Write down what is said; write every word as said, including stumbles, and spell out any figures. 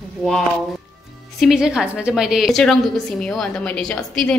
Wow, Simi चाहिँ खासमा चाहिँ मैले यो चाहिँ रङ्गुको सिमी हो। अन्त मैले चाहिँ अस्तिदेखि।